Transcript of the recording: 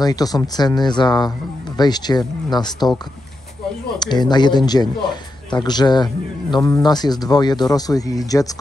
No i to są ceny za wejście na stok na jeden dzień. Także no, nas jest dwoje dorosłych i dziecko.